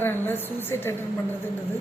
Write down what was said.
Suicide attempt பண்ணுறதுன்றது.